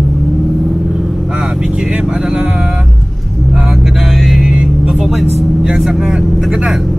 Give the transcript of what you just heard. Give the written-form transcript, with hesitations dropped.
BKM adalah kedai performance yang sangat terkenal.